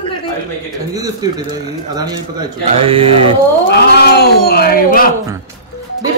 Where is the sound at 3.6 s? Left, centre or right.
Left.